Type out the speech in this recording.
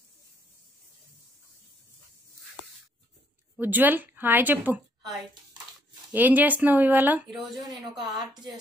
Ujjwal, hi చెప్పు. Hi. ఏం చేస్తున్నావు ఇవాళ? ఈరోజు నేను ఒక ఆర్ట్.